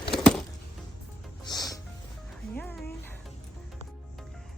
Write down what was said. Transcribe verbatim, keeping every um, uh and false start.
Ayan.